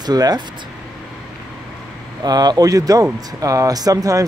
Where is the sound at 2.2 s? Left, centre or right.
Right.